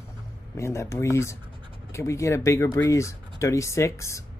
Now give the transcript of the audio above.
Man, that breeze. Can we get a bigger breeze? 36.